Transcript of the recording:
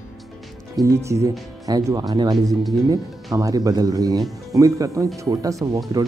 ये चीज़ें हैं जो आने वाली ज़िंदगी में हमारे बदल रही हैं। उम्मीद करता हूँ एक छोटा सा वॉक।